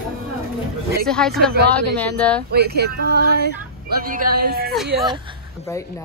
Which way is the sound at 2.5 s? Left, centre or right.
Right.